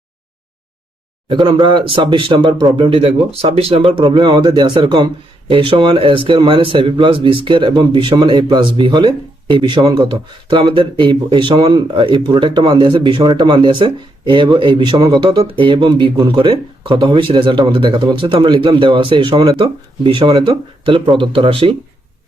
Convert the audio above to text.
এখন আমরা 26 নাম্বার প্রবলেমটি দেখবো। 26 নাম্বার প্রবলেম আমাদের দেওয়া আছে এরকম, এ সমান a square minus ab plus b square এবং বি সমান এ প্লাস বি হলে এ বি সমান কত? তাহলে আমাদের এই এই সমান এই পুরোটা একটা মান দেওয়া আছে, বি সমান একটা মান দেওয়া আছে, এ এবং এই বি সমান কত, অর্থাৎ এ এবং বি গুণ করে কত হবে সে রেজাল্ট আমাদের দেখাতে বলছে। তো আমরা লিখলাম দেওয়া আছে এ সমান এত, বি সমান এত, তাহলে প্রদত্ত রাশি।